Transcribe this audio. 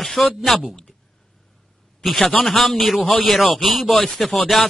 شد نبود. پیش از آن هم نیروهای عراقی با استفاده از